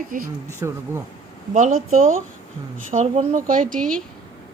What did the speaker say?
Disturb না, ঘুমাও। বলো তো, স্বরবর্ণ কয়টি?